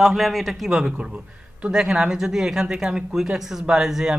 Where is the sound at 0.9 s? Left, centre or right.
Right.